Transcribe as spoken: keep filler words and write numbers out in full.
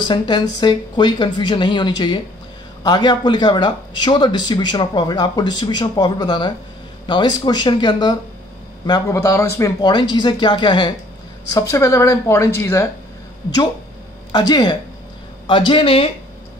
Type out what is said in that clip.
Sentence से कोई confusion नहीं होनी चाहिए। आगे आपको लिखा है बेटा show the distribution of profit, आपको distribution of profit बताना है। नाउ इस क्वेश्चन के अंदर मैं आपको बता रहा हूँ इसमें इंपॉर्टेंट चीज़ें क्या क्या हैं। सबसे पहले बड़ा इंपॉर्टेंट चीज़ है जो अजय है, अजय ने।